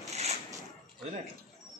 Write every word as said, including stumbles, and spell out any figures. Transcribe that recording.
వదిలే.